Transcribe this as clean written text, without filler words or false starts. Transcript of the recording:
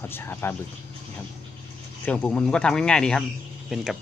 ผัดฉ่าปลาบึกนะครับ เครื่องปรุงมันก็ทำง่ายๆดีครับ เป็นกับ